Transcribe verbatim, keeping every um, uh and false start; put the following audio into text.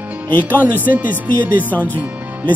Et quand le Saint-Esprit est descendu, le